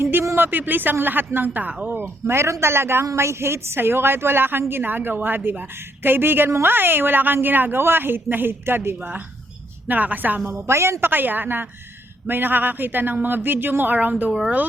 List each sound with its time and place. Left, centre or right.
0.0 s a sound: right
0.3 s a woman's voice: right
2.2 s a man's voice: right
9.8 s a woman's voice: right
10.4 s a man's voice: right
11.1 s a woman's voice: right